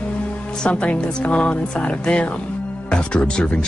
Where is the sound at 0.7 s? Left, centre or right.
Centre.